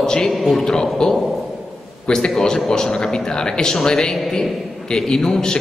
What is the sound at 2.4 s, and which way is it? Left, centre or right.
A man's voice, centre.